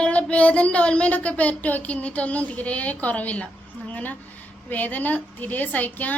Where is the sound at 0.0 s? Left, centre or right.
Left.